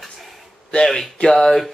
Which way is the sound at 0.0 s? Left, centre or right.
Centre.